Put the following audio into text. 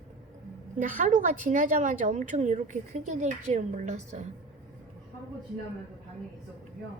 근데 하루가 지나자마자 엄청 이렇게 크게 될 줄은 몰랐어요. 하루가 지나면서 반응이 있었군요.